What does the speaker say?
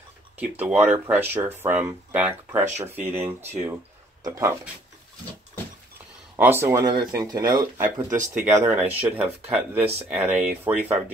Keep the water pressure from back pressure feeding to the pump. Also, one other thing to note, I put this together and I should have cut this at a 45